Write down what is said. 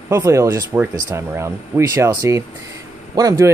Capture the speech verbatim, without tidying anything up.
Hopefully it'll just work this time around. We shall see. What I'm doing